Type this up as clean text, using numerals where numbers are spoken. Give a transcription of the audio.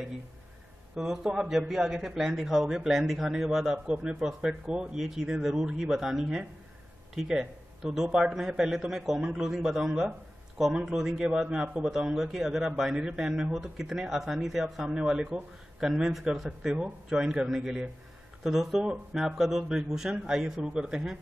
तो दोस्तों आप जब भी आगे से प्लान दिखाओगे, प्लान दिखाने के बाद आपको अपने प्रोस्पेक्ट को ये चीज़ें ज़रूर ही बतानी है, ठीक है। तो दो पार्ट में है, पहले तो मैं कॉमन क्लोजिंग बताऊंगा, कॉमन क्लोजिंग के बाद मैं आपको बताऊंगा कि अगर आप बाइनरी प्लान में हो तो कितने आसानी से आप सामने वाले को कन्विंस कर सकते हो ज्वाइन करने के लिए। तो दोस्तों मैं आपका दोस्त बृजभूषण, आइए शुरू करते हैं।